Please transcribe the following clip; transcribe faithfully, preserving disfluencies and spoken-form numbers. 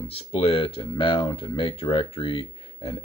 Split and mount and make directory and